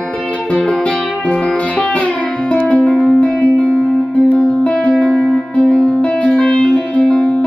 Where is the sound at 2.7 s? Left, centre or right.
Centre.